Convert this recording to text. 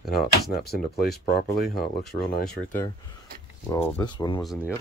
And how it snaps into place properly, how it looks real nice right there. Well, this one was in the other.